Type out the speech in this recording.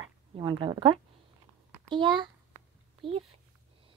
You want to play with the car? Yeah, please.